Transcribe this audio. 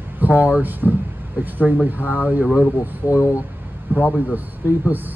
Karst, extremely highly erodible soil, probably the steepest